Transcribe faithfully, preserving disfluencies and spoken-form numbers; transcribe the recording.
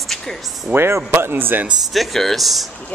Stickers. Wear buttons and stickers?